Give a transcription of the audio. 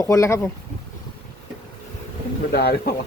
คนแล้วครับผม ไม่ได้หรอ